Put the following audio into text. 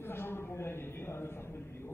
Sachant que pour bien gagner, le fair play vidéo.